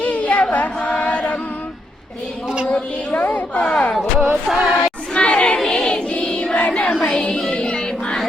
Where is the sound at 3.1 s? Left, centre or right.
Left.